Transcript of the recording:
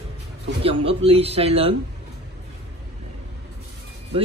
Thuộc dòng ốp ly size lớn. Với